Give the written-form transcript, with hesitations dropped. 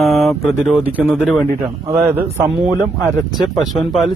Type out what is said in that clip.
പ്രതിരോധിക്കുന്നതിന് വേണ്ടിയിട്ടാണ്. അതായത് സമൂലം അരച്ച് പശുവിൻ പാൽ